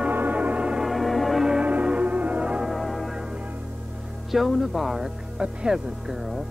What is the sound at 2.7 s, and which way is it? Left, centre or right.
Music, centre.